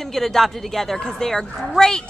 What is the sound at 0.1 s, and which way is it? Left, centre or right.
A woman's voice, centre.